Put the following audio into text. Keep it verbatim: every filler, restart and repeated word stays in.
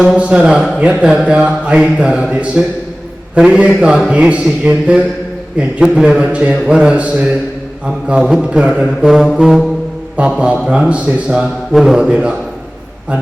संवसाराक येता त्या आयतारा दीस हर एका दियेसीजेंत हें जुबलेवाचें वरस आमकां उद्घाटन करूंक पापा फ्रांसिसान उलो दिला.